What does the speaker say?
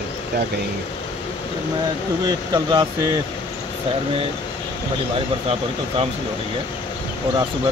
क्या कहेंगे? मैं क्योंकि कल रात से शहर में बड़ी भारी बरसात हो रही, कल शाम से हो रही है और आज सुबह।